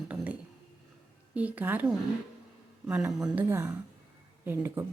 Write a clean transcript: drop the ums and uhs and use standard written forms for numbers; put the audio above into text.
ఉంటుంది. ఈ కారం మనం ముందుగా ఎండు కొబ్బరి.